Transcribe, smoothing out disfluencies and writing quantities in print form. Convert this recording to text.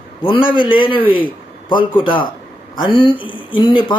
ఉన్నవి లేనివి పలుకుట, ఇన్ని.